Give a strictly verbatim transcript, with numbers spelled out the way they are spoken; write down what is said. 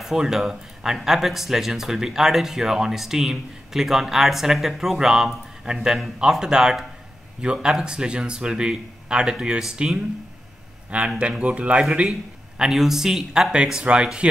Folder, and Apex Legends will be added here on Steam. Click on add selected program, and then after that your Apex Legends will be added to your Steam, and then go to library and you'll see Apex right here.